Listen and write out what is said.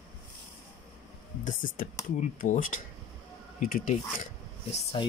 This is the tool post. You to take a side.